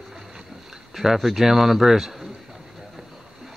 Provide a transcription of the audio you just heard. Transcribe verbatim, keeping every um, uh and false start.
Traffic jam on the bridge.